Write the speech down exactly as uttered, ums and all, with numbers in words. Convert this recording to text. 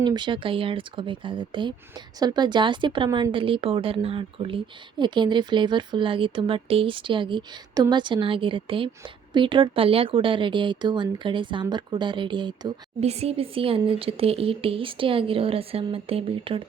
ನಿಮಿಷ ಕೈ ಆಡಿಸ್ಕೋಬೇಕಾಗತ್ತೆ. ಸ್ವಲ್ಪ ಜಾಸ್ತಿ ಪ್ರಮಾಣದಲ್ಲಿ ಪೌಡರ್ನ ಹಾಕ್ಕೊಳ್ಳಿ, ಯಾಕೆಂದರೆ ಫ್ಲೇವರ್ಫುಲ್ಲಾಗಿ ತುಂಬ ಟೇಸ್ಟಿಯಾಗಿ ತುಂಬ ಚೆನ್ನಾಗಿರುತ್ತೆ. ಬೀಟ್ರೋಟ್ ಪಲ್ಯ ಕೂಡ ರೆಡಿ ಆಯಿತು, ಒಂದು ಕಡೆ ಸಾಂಬಾರು ಕೂಡ ರೆಡಿ ಆಯಿತು. ಬಿಸಿ ಬಿಸಿ ಅನ್ನದ ಜೊತೆ ಈ ಟೇಸ್ಟಿಯಾಗಿರೋ ರಸಮ್ ಮತ್ತು ಬೀಟ್ರೋಟ್.